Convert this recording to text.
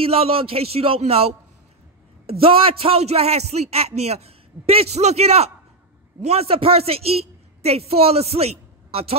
Lolo, in case you don't know. Though I told you I had sleep apnea, bitch, look it up. Once a person eat, they fall asleep. I told